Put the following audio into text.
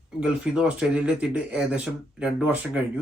ഗൾഫിൽ നിന്ന് ഓസ്ട്രേലിയയിൽ എത്തിയിട്ട് ഏകദേശം 2 വർഷം കഴിഞ്ഞു.